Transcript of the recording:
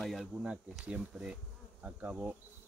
Hay alguna que siempre acabo.